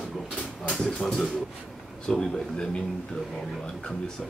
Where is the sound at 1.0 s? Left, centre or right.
Centre.